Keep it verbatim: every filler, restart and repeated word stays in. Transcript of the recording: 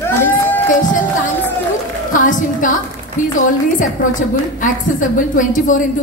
അതിൽ special thanks to Hashim കാ. He's always approachable, accessible, twenty four into.